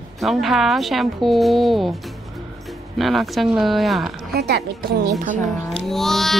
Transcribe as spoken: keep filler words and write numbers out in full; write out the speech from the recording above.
รองเท้าแชมพู น่ารักจังเลยอ่ะ ถ้าจัดไว้ตรงนี้เพราะมัน